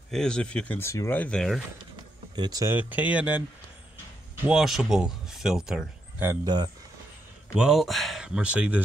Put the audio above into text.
Is, if you can see right there, it's a K&N washable filter. And well, Mercedes.